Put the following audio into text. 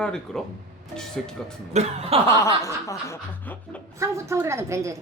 를 끌어? 쥐새끼 같은 놈. 황후탕후루라는 브랜드.